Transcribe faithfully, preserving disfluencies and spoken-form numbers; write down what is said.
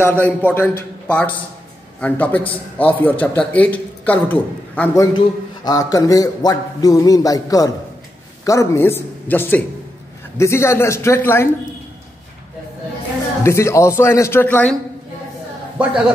Are the important parts and topics of your chapter eight, curve tool. I am going to uh, convey what do you mean by curve. Curve means, just say, this is a straight line. This is also a straight line. But agar